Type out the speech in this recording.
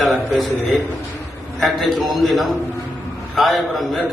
பேசுகிறேன். நேற்றைக்கு முன்தினம் ராயபுரம் மேற்கு